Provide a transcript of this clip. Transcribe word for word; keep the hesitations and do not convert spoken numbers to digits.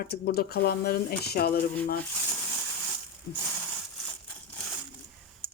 Artık burada kalanların eşyaları bunlar.